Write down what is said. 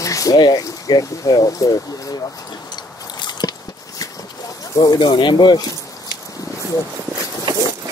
They acting scared as hell up there. Yeah, they are. What we doing, ambush? Yeah.